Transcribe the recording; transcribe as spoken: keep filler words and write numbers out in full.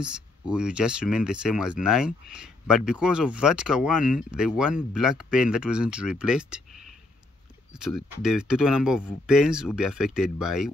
Will just remain the same as nine. But because of that one, the one black pen that wasn't replaced, so the total number of pens will be affected by.